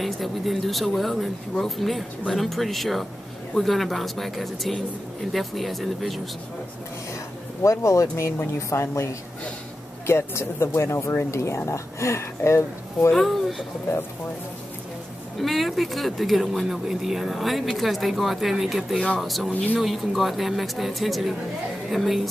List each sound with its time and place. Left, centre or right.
0.0 s speech: centre
7.6 s speech: left
10.0 s speech: left
13.1 s speech: centre
15.4 s speech: centre